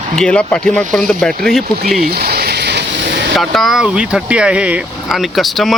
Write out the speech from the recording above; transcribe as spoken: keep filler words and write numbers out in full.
गेला पाठीमागपर्यंत बॅटरीही फुटली. Tata V thirty आहे आणि कस्टमर.